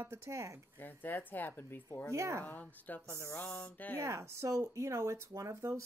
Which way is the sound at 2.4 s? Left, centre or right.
Centre.